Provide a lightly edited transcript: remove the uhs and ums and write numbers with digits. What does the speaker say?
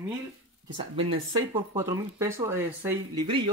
Que venden 6 por 4.000 pesos, 6 librillos.